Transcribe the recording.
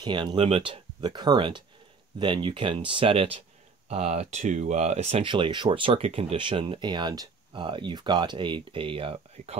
can limit the current, then you can set it to essentially a short circuit condition, and you've got a